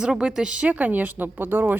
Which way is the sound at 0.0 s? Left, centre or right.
Centre.